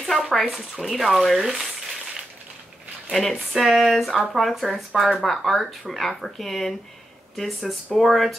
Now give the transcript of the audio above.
Retail price is $20. And it says our products are inspired by art from African diaspora.